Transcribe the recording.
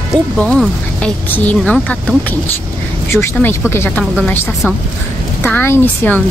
O bom é que não tá tão quente, justamente porque já tá mudando a estação. Tá iniciando.